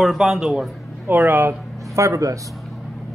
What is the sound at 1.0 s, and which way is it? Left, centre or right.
Speech, right.